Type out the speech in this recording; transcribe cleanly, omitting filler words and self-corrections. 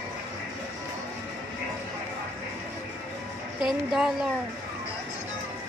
$10.